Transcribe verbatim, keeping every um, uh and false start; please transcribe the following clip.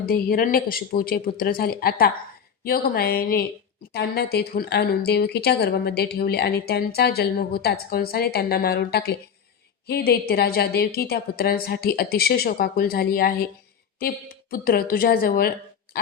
हिरण्यकशिपूचे पुत्र झाले. आता योगमायेने त्यांना तेथून आणून देवकीच्या गर्भामध्ये ठेवले आणि त्यांचा जन्म होताच कंसाने त्यांना मारून टाकले. हे दैत्यराजा, देवकी त्या पुत्रांसाठी अतिशय शोकाकुल झाली आहे. ते पुत्र तुझ्याजवळ.